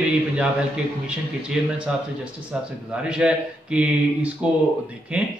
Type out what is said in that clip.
मेरी Punjab health care commission के chairman साहब से, जस्टिस साहब से गुजारिश है कि इसको देखें।